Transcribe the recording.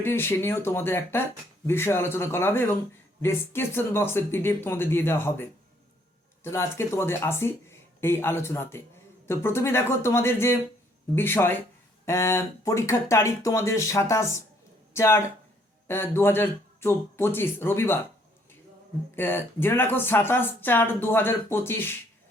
সে নিয়েও তোমাদের একটা বিষয় আলোচনা করা হবে এবং ডেসক্রিপশন বক্সে পিডিএফ তোমাদের দিয়ে দেওয়া হবে। তাহলে আজকে তোমাদের আসি এই আলোচনাতে। তো প্রথমে দেখো, তোমাদের যে বিষয়, পরীক্ষার তারিখ তোমাদের 27/4/2025 রবিবার। জেনে রাখো, 27/4/2025।